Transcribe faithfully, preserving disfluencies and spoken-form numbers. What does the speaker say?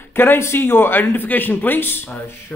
Can I see your identification, please? Uh, sure.